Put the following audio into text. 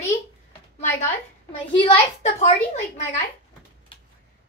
My God. He left the party, like my guy.